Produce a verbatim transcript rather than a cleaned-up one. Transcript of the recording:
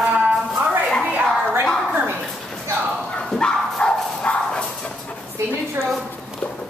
Um, all right, we are ready for Kermie. Go. Stay neutral.